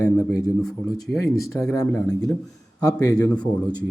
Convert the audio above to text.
എന്ന പേജ് ഒന്ന് ഫോളോ ചെയ്യുക. ഇൻസ്റ്റാഗ്രാമിലാണെങ്കിലും ആ പേജ് ഒന്ന് ഫോളോ ചെയ്യുക.